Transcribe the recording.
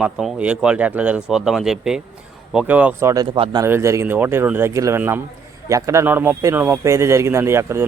మొత్తం ఏ క్వాలిటీ ఎట్లా జరిగింది చూద్దామని చెప్పి ఒకే ఒక చోట అయితే 14,000 జరిగింది. ఒకటి రెండు దగ్గరలో విన్నాం. ఎక్కడ 130 135 జరిగిందండి. ఎక్కడ.